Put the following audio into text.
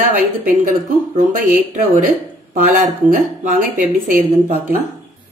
வயது பெண்களுக்கும் ரொம்ப ஏற்ற ஒரு பாலா இருக்குங்க. வாங்க இப்போ எப்படி செய்யறதுன்னு பார்க்கலாம்.